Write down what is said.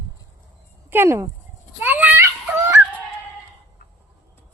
কেন?